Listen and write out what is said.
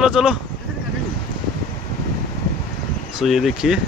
चलो चलो। सो ये देखिए।